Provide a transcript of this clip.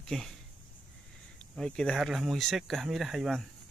No hay que dejarlas muy secas, mira, ahí van.